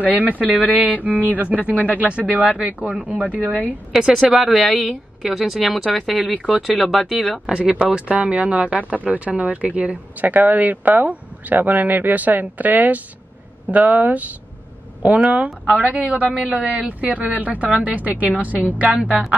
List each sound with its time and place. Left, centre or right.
0.0 s speech: right
3.9 s speech: centre
7.5 s speech: right